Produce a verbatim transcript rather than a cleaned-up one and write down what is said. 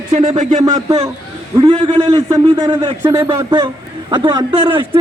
ರಕ್ಷಣೆ ಬಗ್ಗೆ ಮಾತು, ವಿಡಿಯೋಗಳಲ್ಲಿ ಸಂವಿಧಾನದ ರಕ್ಷಣೆ ಮಾತು ಅಥವಾ ಅಂತಾರಾಷ್ಟ್ರೀಯ.